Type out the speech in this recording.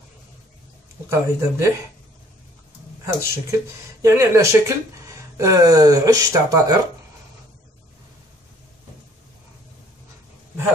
القاعدة مليح بهذا الشكل، يعني على شكل عش تاع طائر.